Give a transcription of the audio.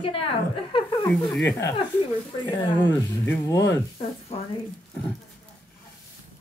Freaking out. Yeah. He was freaking out. He was. That's funny.